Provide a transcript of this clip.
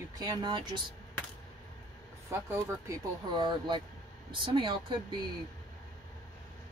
You cannot just fuck over people who are like, some of y'all could be.